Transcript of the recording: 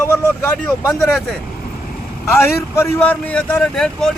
Overload ગાડીઓ બંધ રહે છે. આહિર પરિવારની અત્યારે ડેડ બોડી.